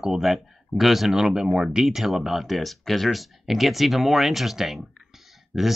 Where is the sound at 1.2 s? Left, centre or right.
Centre.